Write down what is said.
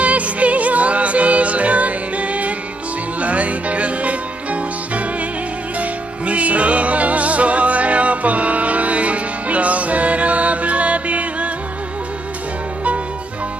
Hästi on siis Leidsin läike, mis rõõmus soe ja paistab. Mis särab läbi öö.